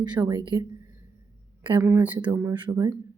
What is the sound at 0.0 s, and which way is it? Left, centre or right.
Speech, centre.